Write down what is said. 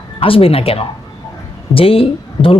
আসবে না কেন? যেই দল।